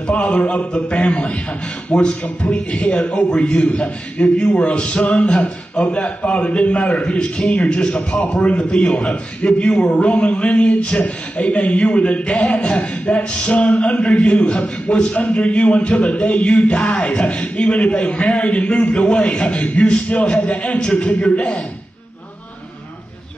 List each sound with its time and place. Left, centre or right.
0.0 s a man's voice: left